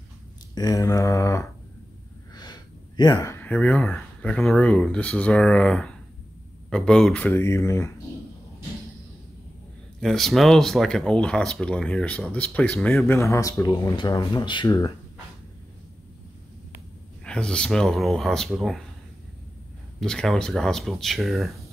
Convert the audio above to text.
And yeah, here we are, back on the road. This is our abode for the evening. And it smells like an old hospital in here, so this place may have been a hospital at one time. I'm not sure. It has the smell of an old hospital. This kind of looks like a hospital chair.